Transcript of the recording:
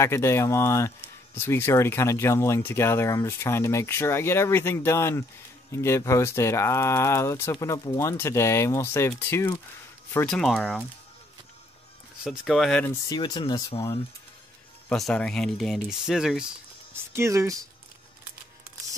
Pack a day I'm on. This week's already kind of jumbling together. I'm just trying to make sure I get everything done and get it posted. Let's open up one today, and we'll save two for tomorrow. So let's go ahead and see what's in this one. Bust out our handy dandy scissors. Skizzers.